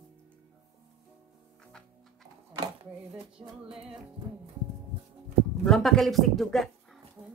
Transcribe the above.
Belum pakai lipstick juga.